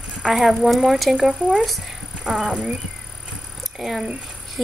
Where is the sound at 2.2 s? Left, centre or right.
Right.